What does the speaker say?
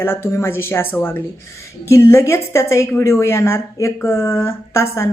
तुम्ही माझ्याशी असं वागले की लगेच त्याचा एक व्हिडिओ येणार एक तासानं.